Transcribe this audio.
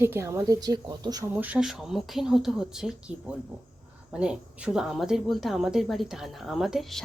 থেকে আমাদের যে কত সমস্যার সম্মুখীন হতে হচ্ছে কি বলবো, মানে শুধু আমাদের বলতে আমাদের বাড়ি তা না, আমাদের।